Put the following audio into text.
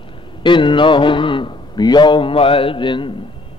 انہم یومئذ۔